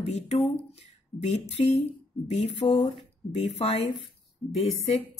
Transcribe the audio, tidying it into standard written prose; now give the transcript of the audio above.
B2, B3, B4, B5, B6,